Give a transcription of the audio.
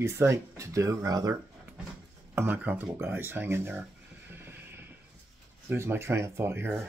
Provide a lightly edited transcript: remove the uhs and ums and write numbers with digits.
You think to do, rather. I'm uncomfortable, guys. Hang in there. Lose my train of thought here.